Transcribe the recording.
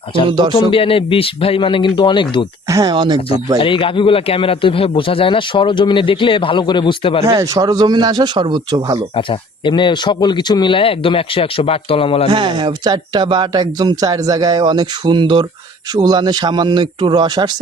আচ্ছা, প্রথম বিয়ানে 20 ভাই মানে কিন্তু অনেক দুধ। হ্যাঁ, অনেক দুধ ভাই। আর এই গাভীগুলা ক্যামেরা তো এইভাবে বোঝা যায় না, সরজমিনে দেখলে ভালো করে বুঝতে পারবে। হ্যাঁ, সরজমিনে আসা সর্বোচ্চ ভালো। আচ্ছা, এমনি সকল কিছু মিলায় একদম 100 100 বাট তলামলা। হ্যাঁ হ্যাঁ, চারটা বাট একদম চার জায়গায় অনেক সুন্দর, উলানে সামান্য একটু রস আসছে।